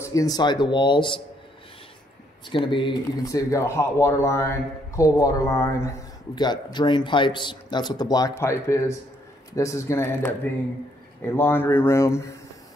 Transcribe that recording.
Inside the walls, it's going to be, you can see we've got a hot water line, cold water line, we've got drain pipes. That's what the black pipe is. This is going to end up being a laundry room.